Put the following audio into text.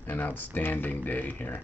An outstanding day here.